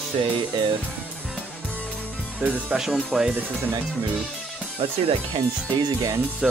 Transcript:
Say if there's a special in play, this is the next move. Let's say that Ken stays again, so.